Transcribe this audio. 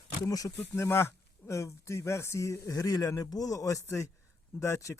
Тому що тут нема, в тій версії гріля не було. Ось цей датчик.